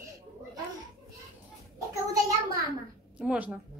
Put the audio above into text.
Как будто я мама. Можно.